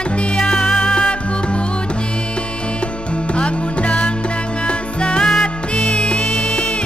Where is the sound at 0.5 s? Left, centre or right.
Left.